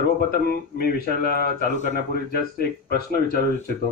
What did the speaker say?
सर्वप्रथम मी विषयाला चालू करण्यापूर्वी जस्ट एक प्रश्न विचारू इच्छितो.